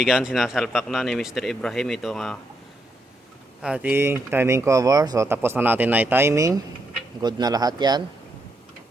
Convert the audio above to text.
Kaibigan, sinasalpak na ni Mr. Ibrahim ito nga ating timing cover. So tapos na natin na timing. Good na lahat yan.